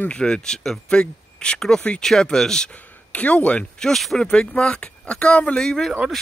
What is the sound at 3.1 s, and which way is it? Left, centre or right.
Speech, left.